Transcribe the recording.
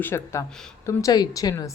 शकता तुमच्या इच्छेनुसार.